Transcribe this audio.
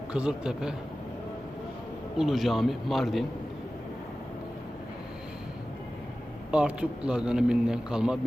Kızıltepe Ulu Cami, Mardin. Artuklular döneminden kalma.